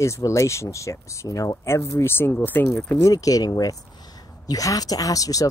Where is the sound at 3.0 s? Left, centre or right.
Left.